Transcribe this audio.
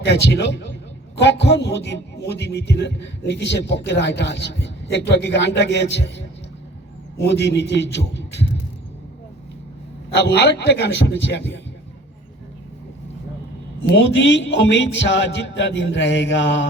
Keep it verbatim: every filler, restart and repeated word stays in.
ছিল কখন মোদি মোদি নীতি নীতিশের পক্ষে রায়টা আসবে। একটু আগে গানটা গেয়েছে, মোদি নীতির জোট। এবং আরেকটা গান শুনেছি আমি, मोदी अमित शाह जितना दिन रहेगा।